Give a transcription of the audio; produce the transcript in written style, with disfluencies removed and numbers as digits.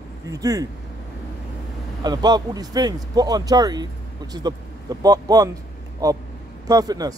you do. And above all these things, put on charity, which is the bond of perfectness.